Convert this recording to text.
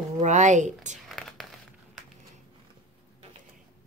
Right.